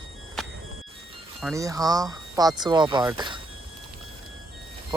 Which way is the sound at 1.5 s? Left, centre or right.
Centre.